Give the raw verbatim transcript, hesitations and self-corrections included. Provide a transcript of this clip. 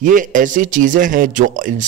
ये ऐसी चीज़ें हैं जो।